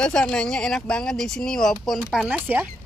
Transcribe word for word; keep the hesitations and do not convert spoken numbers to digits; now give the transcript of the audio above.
Suasananya enak banget di sini walaupun panas ya.